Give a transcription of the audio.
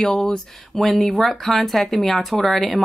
When the rep contacted me, I told her I didn't